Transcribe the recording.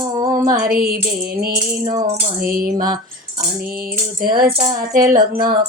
મારી બેનીનો મહિમા. અનિરુદ્ધ સાથે લગ્ન.